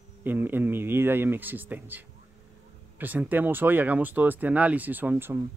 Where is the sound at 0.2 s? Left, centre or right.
Right.